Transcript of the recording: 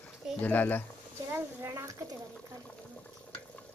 جلاله. جلال رڼا کته.